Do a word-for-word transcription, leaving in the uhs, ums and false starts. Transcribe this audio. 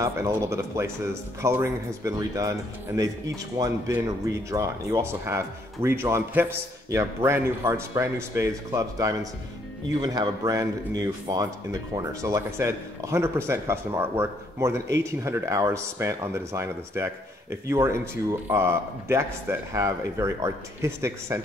Up in a little bit of places. The coloring has been redone, and they've each one been redrawn. You also have redrawn pips, you have brand new hearts, brand new spades, clubs, diamonds. You even have a brand new font in the corner. So like I said, a hundred percent custom artwork, more than eighteen hundred hours spent on the design of this deck. If you are into, uh, decks that have a very artistic sentiment,